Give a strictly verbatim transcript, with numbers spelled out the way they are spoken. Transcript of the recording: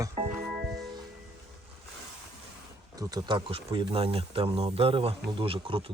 Тут також поєднання темного дерева, ну дуже круто.